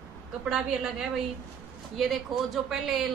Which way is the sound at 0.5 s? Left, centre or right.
Centre.